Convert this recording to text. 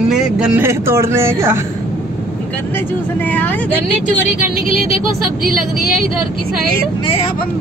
गन्ने तोड़ने हैं क्या? गन्ने चूसने हैं आज। गन्ने चोरी करने के लिए देखो सब्जी लग रही है इधर की साइड में। अब हम।